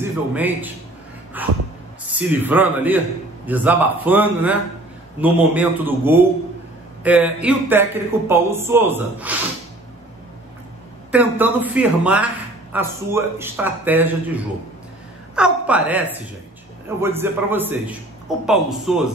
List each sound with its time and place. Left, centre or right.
0.0 s a man's voice: centre
11.1 s a man's voice: centre
17.0 s a man's voice: centre